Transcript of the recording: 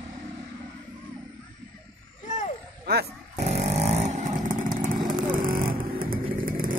Mas.